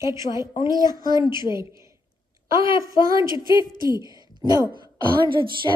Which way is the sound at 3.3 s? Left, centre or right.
Centre.